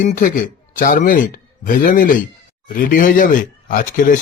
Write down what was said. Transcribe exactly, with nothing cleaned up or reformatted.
তিন থেকে চার মিনিট ভেজে নিলেই রেডি হয়ে যাবে আজকের।